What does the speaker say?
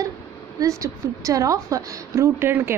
Picture of ரூட்டுன்னு.